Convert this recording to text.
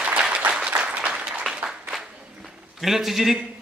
Yöneticilik.